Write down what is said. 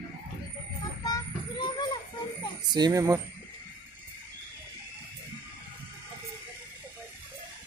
Papá, graba la fuente. Sí, mi amor.